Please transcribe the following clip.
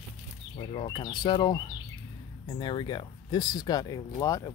Let it all kind of settle. And there we go. This has got a lot of